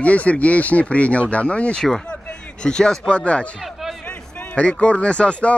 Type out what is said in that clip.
Сергей Сергеевич не принял, да, но ничего. Сейчас подача. Рекордный состав.